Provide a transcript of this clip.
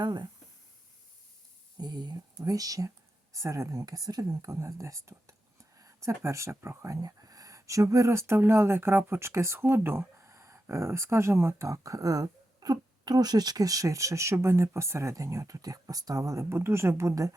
Її вище серединки. Серединка у нас десь тут. Це перше прохання. Щоб ви розставляли крапочки сходу, скажімо так, тут трошечки ширше, щоб не посередині тут їх поставили, бо дуже буде.